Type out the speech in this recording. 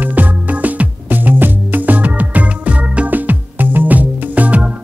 (no speech)